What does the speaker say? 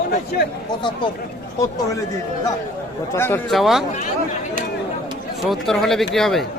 75, 70 হলে দিয়ে দিন, যা। 75 চাওয়া, 70 হলে বিক্রি হবে।